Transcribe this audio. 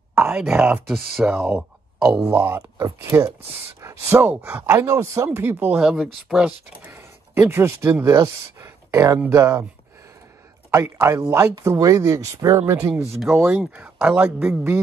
I'd have to sell a lot of kits. So I know some people have expressed interest in this, and I like the way the experimenting is going. I like BigB